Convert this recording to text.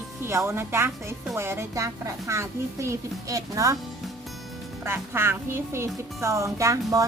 เขียวนะจ๊ะสวยๆเลยจ้ะกระถางที่41เนาะ กระถางที่42จ้ะบอน